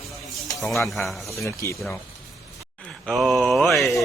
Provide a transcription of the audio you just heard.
2 ล้าน 5 ครับ เป็นเงินกีบพี่น้อง โอ้ย.